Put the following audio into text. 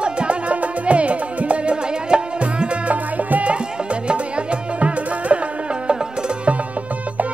जाना मन रे, रे भया रे पुराना भाई रे, रे भया रे पुराना।